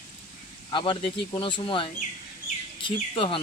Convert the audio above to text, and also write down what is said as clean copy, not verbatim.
আবার দেখি কোনো সময় ক্ষিপ্ত হন।